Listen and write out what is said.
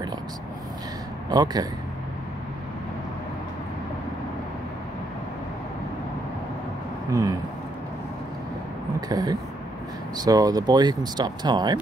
Paradox. Okay. Okay. So the boy who can stop time.